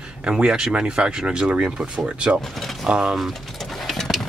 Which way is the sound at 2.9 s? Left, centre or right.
Centre.